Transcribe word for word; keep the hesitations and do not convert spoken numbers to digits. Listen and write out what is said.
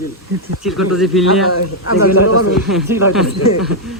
চিল করতেছি ফিল নিয়ে। আমরা ছোট মানুষ। চিল হইতেছে।